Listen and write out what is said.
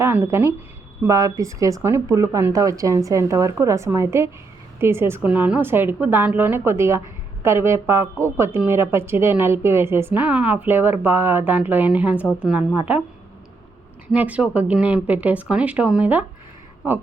అందుకని బాగా పిసికేసుకొని పులుపు అంతా వచ్చేసేంత వరకు రసం అయితే తీసేసుకున్నాను సైడ్కు. దాంట్లోనే కొద్దిగా కరివేపాకు, కొత్తిమీర పచ్చిదే నలిపి వేసేసిన, ఆ ఫ్లేవర్ బాగా దాంట్లో ఎన్హాన్స్ అవుతుందన్నమాట. నెక్స్ట్ ఒక గిన్నె పెట్టేసుకొని స్టవ్ మీద.